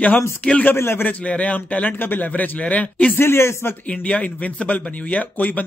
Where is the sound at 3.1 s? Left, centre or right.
Left.